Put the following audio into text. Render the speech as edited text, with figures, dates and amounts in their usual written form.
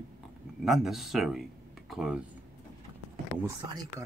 Not necessary because 너무 싸니까.